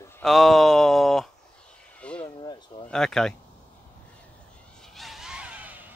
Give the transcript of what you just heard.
Oh. I will on the next one. Okay.